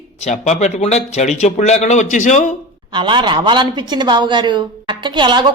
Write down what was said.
చెప్పా పెట్టకుండా చడి చెప్పుడు లేకుండా వచ్చేసావు. అలా రావాలనిపించింది బావగారు. అక్కకి ఎలాగో.